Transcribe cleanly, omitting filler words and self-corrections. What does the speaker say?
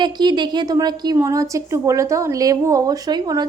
কি দেখে তোমরা কি মনে হচ্ছে একটু বলো তো? লেবু অবশ্যই মনে।